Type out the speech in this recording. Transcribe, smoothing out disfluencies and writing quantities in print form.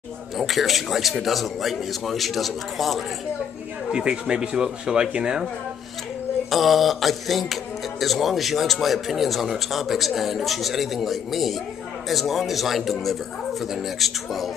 I don't care if she likes me or doesn't like me, as long as she does it with quality. Do you think maybe she'll like you now? I think as long as she likes my opinions on her topics, and if she's anything like me, as long as I deliver for the next 12